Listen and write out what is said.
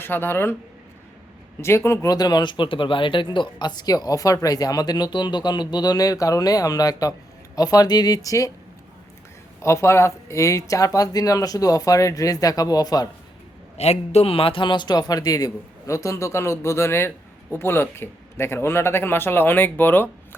অসাধারণ, যে কোনো গ্রোথের মানুষ পড়তে পারবে। আর এটা কিন্তু আজকে অফার প্রাইসে, আমাদের নতুন দোকান উদ্বোধনের কারণে আমরা একটা অফার দিয়ে দিচ্ছি। অফার এই 4-5 দিন আমরা শুধু অফারের ড্রেস দেখাবো, অফার একদম মাথা নষ্ট অফার দিয়ে দেবো নতুন দোকান উদ্বোধনের উপলক্ষে। দেখেন ওড়নাটা দেখেন মাশাআল্লাহ অনেক বড়।